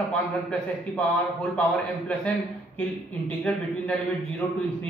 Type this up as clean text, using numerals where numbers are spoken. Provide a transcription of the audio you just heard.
Upon 1 plus x की power whole power m plus n की integral between the limit 0 to infinity.